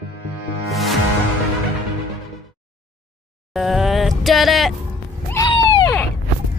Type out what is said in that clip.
Did it.